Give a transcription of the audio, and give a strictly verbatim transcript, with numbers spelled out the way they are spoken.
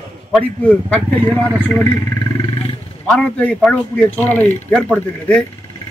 படிப்பு கற்க இயலாத சூழலில் மரணத்தை தழுவக்கூடிய சூழலை ஏற்படுத்துகிறது.